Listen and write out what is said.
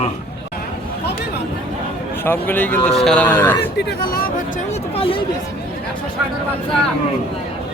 সবগুলোই কিন্তু সেরা মানের বাচ্চা। টাকা লাভ হচ্ছে, ও তো পালেই বেশি। 160-এর বাচ্চা।